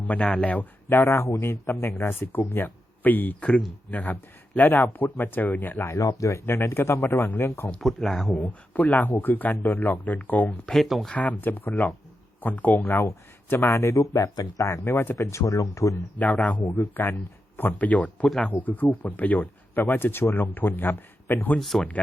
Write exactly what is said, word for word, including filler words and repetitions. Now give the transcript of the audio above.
มานานแล้ว ดาวราหูในตำแหน่งราศีกุมเนี่ยปีครึ่งนะครับ และดาวพุธมาเจอเนี่ยหลายรอบด้วย ดังนั้นก็ต้องมาระวังเรื่องของพุธราหู พุธราหูคือการโดนหลอกโดนโกง เพศตรงข้ามจะเป็นคนหลอกคนโกงเรา จะมาในรูปแบบต่างๆ ไม่ว่าจะเป็นชวนลงทุน ดาวราหูคือการผลประโยชน์ พุธราหูคือคู่ผลประโยชน์ แปลว่าจะชวนลงทุนครับ เป็นหุ้นส่วนกัน